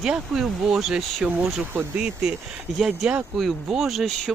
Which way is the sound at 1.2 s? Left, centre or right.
Right.